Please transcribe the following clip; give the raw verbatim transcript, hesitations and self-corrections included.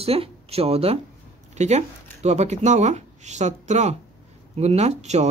से चौदह, ठीक है। तो आपका कितना हुआ सत्रह गुना चौदह।